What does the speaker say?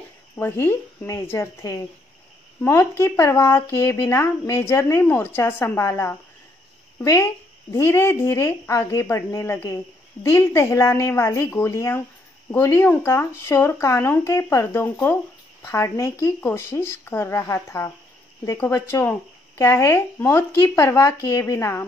वही मेजर थे। मौत की परवाह किए बिना मेजर ने मोर्चा संभाला। वे धीरे धीरे आगे बढ़ने लगे। दिल दहलाने वाली गोलियों का शोर कानों के पर्दों को फाड़ने की कोशिश कर रहा था। देखो बच्चों, क्या है? मौत की परवाह किए बिना।